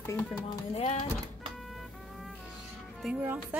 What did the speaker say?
Cream for Mom and Dad. I think we're all set.